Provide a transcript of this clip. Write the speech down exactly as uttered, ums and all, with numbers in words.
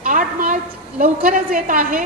आठ मार्च लवकरच येत आहे.